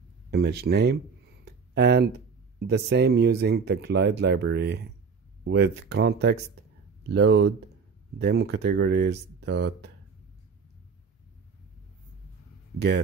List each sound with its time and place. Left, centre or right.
0.3 s speech: right
12.7 s speech: right